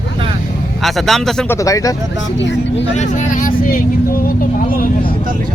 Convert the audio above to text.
আচ্ছা, দাম চাচ্ছেন কত গাড়িটার?